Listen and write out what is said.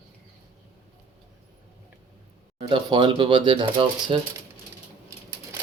এটা foil paper দিয়ে ঢাকা হচ্ছে।